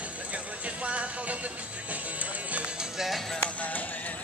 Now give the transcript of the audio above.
The judge's wife called up the district attorney, that brown-eyed man.